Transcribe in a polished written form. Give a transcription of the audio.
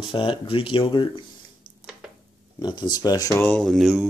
Fat Greek yogurt. Nothing special, new.